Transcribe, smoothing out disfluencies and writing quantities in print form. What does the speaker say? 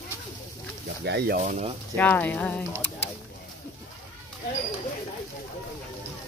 Gặp gãy giò nữa. Trời ơi.